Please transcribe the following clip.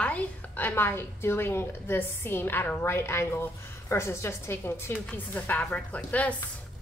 Why am I doing this seam at a right angle versus just taking two pieces of fabric like this?